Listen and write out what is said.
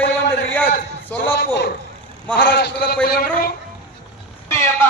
ಪೈಲ್ವಾನ್ ರಿಯಾಜ್ ಸೊಲ್ಲಾಪುರ್, ಮಹಾರಾಷ್ಟ್ರದ ಪೈಲ್ವಾನರು.